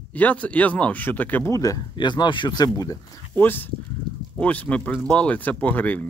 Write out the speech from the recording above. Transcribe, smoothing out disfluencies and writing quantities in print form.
Я знав, що таке буде. Я знав, що це буде. Ось ми придбали це по гривні.